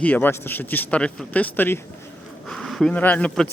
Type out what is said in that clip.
Бачите, що ті ж старі фронти старі. Він реально працює.